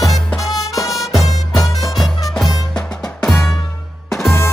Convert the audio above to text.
(no speech)